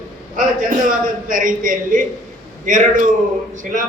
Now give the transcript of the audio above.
ಬಹಳ ಚಂದವಾದಂಥ ರೀತಿಯಲ್ಲಿ ಎರಡು ಶಿಲಾ.